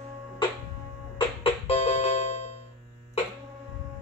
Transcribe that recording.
(no speech)